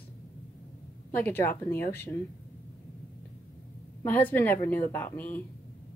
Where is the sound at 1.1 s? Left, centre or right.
Centre.